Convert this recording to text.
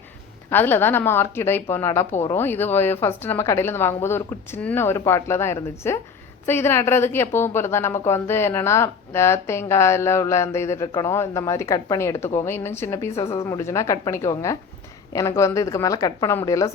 அதில் தான் நம்ம ஆர்க்கிடை இப்போ நட போகிறோம். இது ஃபஸ்ட்டு நம்ம கடையிலேருந்து வாங்கும்போது ஒரு சின்ன ஒரு பாட்டில் தான் இருந்துச்சு. ஸோ இது நடுறதுக்கு எப்பவும் போல தான் நமக்கு வந்து என்னென்னா தேங்காயில் உள்ள அந்த இது இருக்கணும். இந்த மாதிரி கட் பண்ணி எடுத்துக்கோங்க. இன்னும் சின்ன பீசஸ் முடிஞ்சுன்னா கட் பண்ணிக்கோங்க. எனக்கு வந்து இதுக்கு மேலே கட் பண்ண முடியலை.